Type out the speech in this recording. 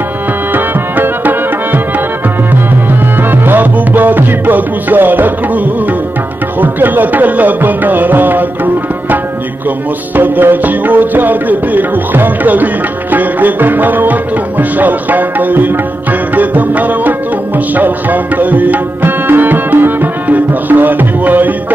بابو باقي به ګزاره کړو، خو کله کله به نارا کړو. نیکه مستدا جی و جار دې بیګو خان ته وي، خیر دې د مروتو مشال خان ته وي، خیر دې د مروتو مشال خان ته وي. خاني وایي.